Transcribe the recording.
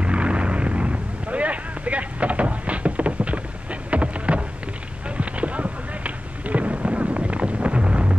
Sige.